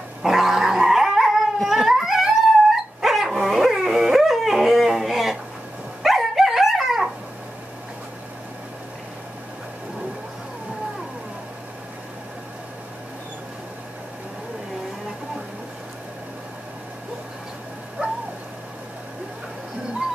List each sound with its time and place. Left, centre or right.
0.2 s dog: centre
18.0 s dog: right